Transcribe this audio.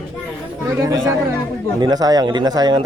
Hindi na sayang, hindi na sayang ang